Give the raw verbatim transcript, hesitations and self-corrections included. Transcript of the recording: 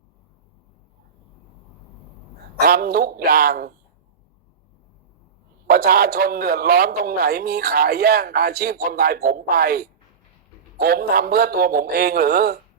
ทำทุกอย่าง ประชาชนเดือดร้อนตรงไหนมีขายแย่งอาชีพคนไทยผมไป ผมทำเพื่อตัวผมเองหรือ